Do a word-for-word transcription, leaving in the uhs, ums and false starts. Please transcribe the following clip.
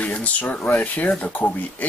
Insert right here, the Kobe.